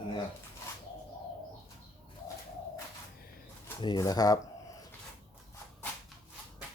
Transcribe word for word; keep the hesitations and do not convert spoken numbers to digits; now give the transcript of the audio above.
นี่นะครับ